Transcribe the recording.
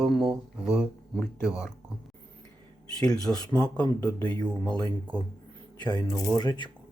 В мультиварку. Сіль за смаком, додаю маленьку чайну ложечку.